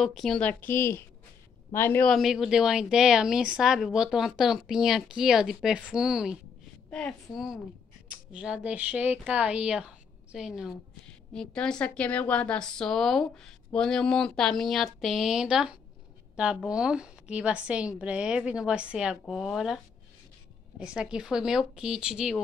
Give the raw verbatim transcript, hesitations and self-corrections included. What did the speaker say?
Pouquinho daqui. Mas meu amigo deu uma ideia a mim, sabe? Botou uma tampinha aqui, ó, de perfume. Perfume. Já deixei cair, ó. Sei não. Então, isso aqui é meu guarda-sol. Quando eu montar minha tenda, tá bom? Que vai ser em breve, não vai ser agora. Esse aqui foi meu kit de hoje.